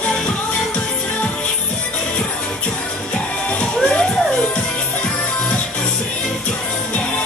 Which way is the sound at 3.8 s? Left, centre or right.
Centre.